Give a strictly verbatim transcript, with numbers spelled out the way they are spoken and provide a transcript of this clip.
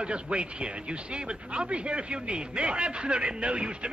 I'll just wait here, you see, but I'll be here if you need me. You're absolutely no use to me.